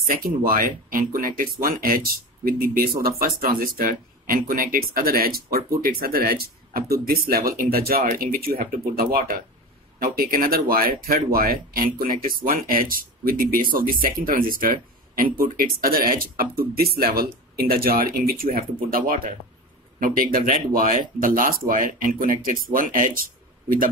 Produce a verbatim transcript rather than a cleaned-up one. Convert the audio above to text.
Second wire and connect its one edge with the base of the first transistor and connect its other edge or put its other edge up to this level in the jar in which you have to put the water. Now take another wire, third wire, and connect its one edge with the base of the second transistor and put its other edge up to this level in the jar in which you have to put the water. Now take the red wire, the last wire, and connect its one edge with the